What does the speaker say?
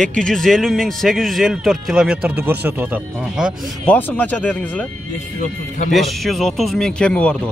250 854 километрди көрсөтүп атат. Баасын канча дедиңиз эле? 530 кеми бар. 530 000 кеми бар деп.